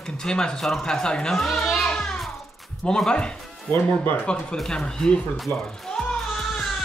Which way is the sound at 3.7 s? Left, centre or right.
Left.